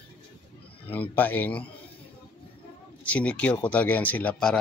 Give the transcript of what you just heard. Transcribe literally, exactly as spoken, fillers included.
Yung paing, sinecure ko talaga yan sila para.